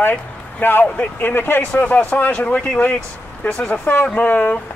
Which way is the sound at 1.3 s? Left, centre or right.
Left.